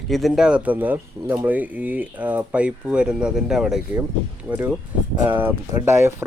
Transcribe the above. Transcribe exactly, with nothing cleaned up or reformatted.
ഇതിന്റെ അകത്തുനിന്ന് നമ്മൾ ഈ പൈപ്പ് വരുന്നതിന്റെ അവിടേക്ക് ഒരു ഡയഫ്രം.